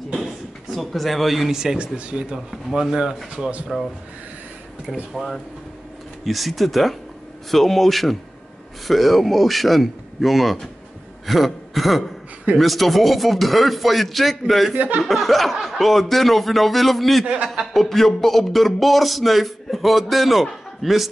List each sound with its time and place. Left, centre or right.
0.7 s speech: centre
1.5 s speech: centre
1.8 s speech: right
2.7 s speech: centre
3.7 s speech: centre
6.2 s speech: centre
14.7 s speech: right
15.0 s speech: centre